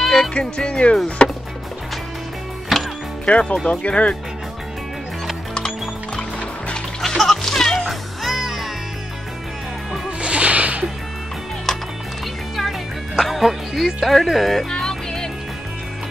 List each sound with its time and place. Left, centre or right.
0.0 s music: centre
0.3 s speech: left
1.0 s music: left
2.7 s music: centre
3.3 s speech: left
7.0 s music: centre
8.2 s music: centre
10.0 s whip: right
11.7 s music: centre
13.2 s music: centre
14.0 s speech: centre
14.7 s music: centre